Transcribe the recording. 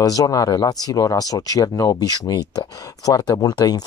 Zona relațiilor, asocieri neobișnuite, foarte multă